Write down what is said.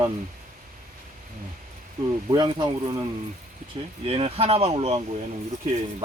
그 모양상으로는, 그치? 얘는 하나만 올라간 거, 얘는 이렇게.